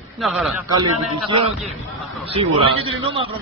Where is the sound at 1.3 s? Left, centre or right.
Centre.